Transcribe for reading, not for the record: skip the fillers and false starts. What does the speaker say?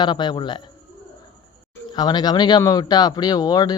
பயப்புள்ள. அவனை கவனிக்காமல் விட்டால் அப்படியே ஓடி.